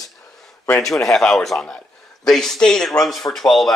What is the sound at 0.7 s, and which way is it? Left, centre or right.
A man's voice, centre.